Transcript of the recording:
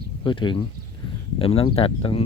พูดถึง แต่มันต้องตัดตรง